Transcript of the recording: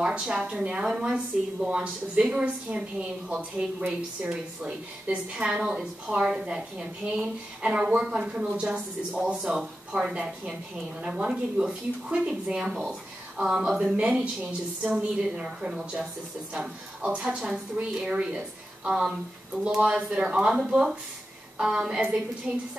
Our chapter, NowNYC, launched a vigorous campaign called Take Rape Seriously. This panel is part of that campaign, and our work on criminal justice is also part of that campaign. And I want to give you a few quick examples of the many changes still needed in our criminal justice system. I'll touch on three areas. The laws that are on the books as they pertain to